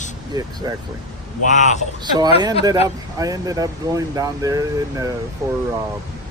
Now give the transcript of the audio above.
Yeah, exactly. Wow. So I ended up going down there for.